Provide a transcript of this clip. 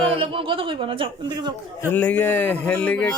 কোনো কথা কইবা না, যাও এখান থেকে যাও। হের লেগে।